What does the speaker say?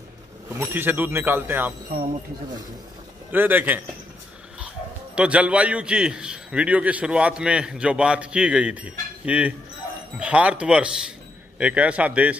तो मुट्ठी से दूध निकालते हैं आप? हाँ, मुट्ठी से भरते हैं। तो ये देखें, तो जलवायु की वीडियो की शुरुआत में जो बात की गई थी कि भारतवर्ष एक ऐसा देश।